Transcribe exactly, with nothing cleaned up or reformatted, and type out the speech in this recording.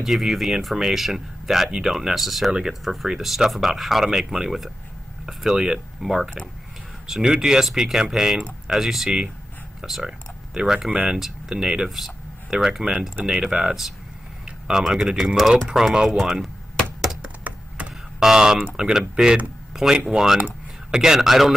Give you the information that you don't necessarily get for free, the stuff about how to make money with affiliate marketing. So new D S P campaign, as you see, oh, sorry, they recommend the natives, they recommend the native ads. Um, I'm gonna do Mo Promo one. Um, I'm gonna bid zero point one. Again, I don't know.